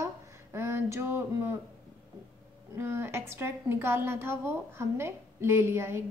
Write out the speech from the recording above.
जो एक्सट्रैक्ट निकालना था वो हमने ले लिया एक।